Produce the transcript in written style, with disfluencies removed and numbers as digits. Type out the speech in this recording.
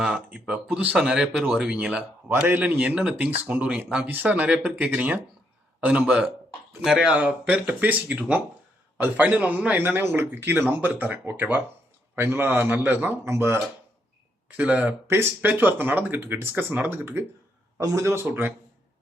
இப்போ புதுசாக நிறைய பேர் வருவீங்களா, வரையில நீங்கள் என்னென்ன திங்ஸ் கொண்டு வருவீங்க? நான் விசா நிறைய பேர் கேட்குறீங்க, அது நம்ம நிறையா பேர்கிட்ட பேசிக்கிட்டு இருக்கோம். அது ஃபைனல் ஆகணும்னா என்னன்னே உங்களுக்கு கீழே நம்பர் தரேன், ஓகேவா? ஃபைனலாக நல்லது தான். நம்ம சில பேச்சுவார்த்தை நடந்துக்கிட்டு இருக்கு, டிஸ்கஷன் நடந்துக்கிட்டு இருக்கு. அது முடிஞ்சதான் சொல்கிறேன்.